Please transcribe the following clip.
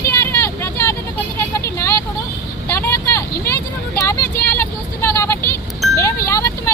కేటీఆర్ ప్రజాదరణ పొందినటువంటి నాయకుడు, తన యొక్క ఇమేజ్ ను డ్యామేజ్ చేయాలని చూస్తున్నావు కాబట్టి మేము యావత్.